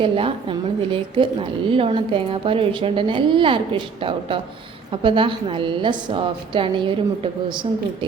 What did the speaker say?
അല്ല, നമ്മളിതിലേക്ക് നല്ലോണം തേങ്ങാപ്പാൽ ഒഴിച്ചുകൊണ്ട് തന്നെ എല്ലാവർക്കും ഇഷ്ടമാവും കേട്ടോ. അപ്പോൾ ഇതാ നല്ല സോഫ്റ്റാണ് ഈ ഒരു മുട്ടപ്പൂസും കൂട്ടി.